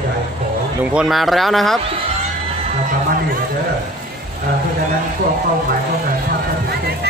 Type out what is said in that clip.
ลุงพลมาแล้วนะครับ ประมาณนี้เด้อ เพราะฉะนั้นพวกเป้าหมายของการทอดกฐิน